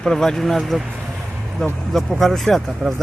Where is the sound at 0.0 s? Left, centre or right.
Centre.